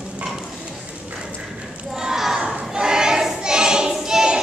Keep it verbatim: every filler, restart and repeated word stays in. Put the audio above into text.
The first Thanksgiving.